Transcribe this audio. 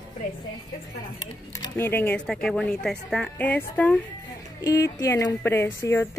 Miren esta, qué bonita está esta. Y tiene un precio